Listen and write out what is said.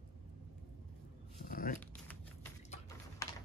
All right.